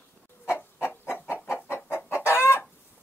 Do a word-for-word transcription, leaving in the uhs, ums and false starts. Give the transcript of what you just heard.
(no speech)